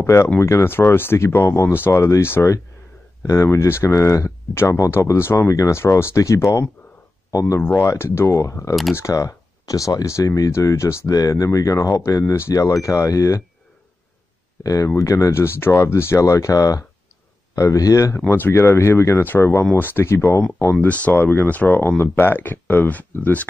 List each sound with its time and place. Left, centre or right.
0.0 s speech: left
8.4 s speech: left
11.1 s speech: left
14.6 s speech: left
18.3 s speech: left
20.8 s speech: left